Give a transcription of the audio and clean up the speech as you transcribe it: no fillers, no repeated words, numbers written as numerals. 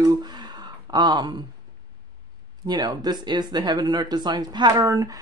You know, this is the Heaven and Earth Designs pattern.